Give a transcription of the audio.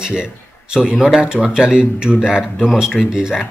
Here. So in order to actually do that, demonstrate this, I